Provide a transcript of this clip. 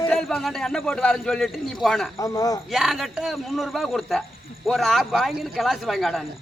Petrol பங்காண்ட எண்ணெய் போட்டு வரேன்னு சொல்லிட்டு நீ போன. ஆமா. என்கிட்ட 300 ரூபாய் கொடுத்த. ஒரு ஆப் வாங்கின்னு கிளாஸ் வாங்காடான்னு.